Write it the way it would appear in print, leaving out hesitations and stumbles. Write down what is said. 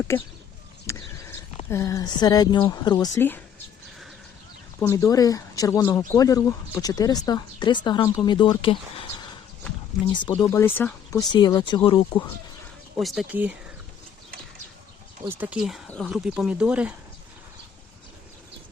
Середньорослі. Помідори червоного кольору по 400-300 грам помідорки. Мені сподобалися. Посіяла цього року ось такі грубі помідори.